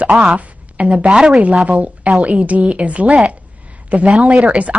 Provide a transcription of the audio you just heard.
Off and the battery level LED is lit, the ventilator is